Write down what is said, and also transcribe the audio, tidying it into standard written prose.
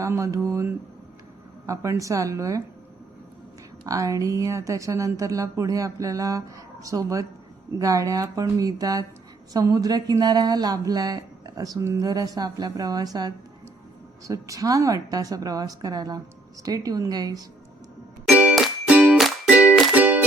मधून आपण चाललोय आणि त्याच्यानंतरला पुढे आपल्याला सोबत गाड्या पण मिळतात. समुद्रकिनारा हा लाभलाय सुंदर असा आपल्या प्रवासात. सो छान वाटतं असा प्रवास करायला. Stay tune guys.